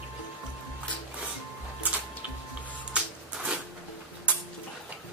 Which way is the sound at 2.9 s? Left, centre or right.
Centre.